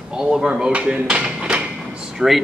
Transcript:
All of our motion straight.